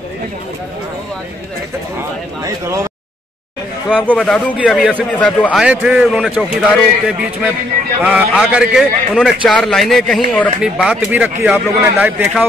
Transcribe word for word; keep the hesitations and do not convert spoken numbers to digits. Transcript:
तो आपको बता दूं कि अभी एस पी साहब जो आए थे, उन्होंने चौकीदारों के बीच में आकर के उन्होंने चार लाइनें कही और अपनी बात भी रखी। आप लोगों ने लाइव देखा।